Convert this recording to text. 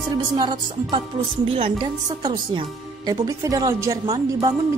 1949 dan seterusnya, Republik Federal Jerman dibangun.